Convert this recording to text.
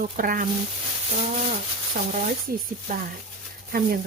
กรัมก็ 240 บาททำอย่าง